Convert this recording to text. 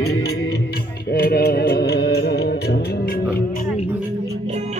करार आता।